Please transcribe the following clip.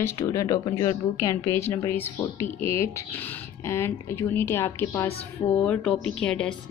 Student, open your book and page number is 48 and unit है आपके पास 4, topic है।